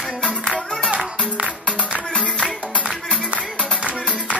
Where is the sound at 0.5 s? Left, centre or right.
Right.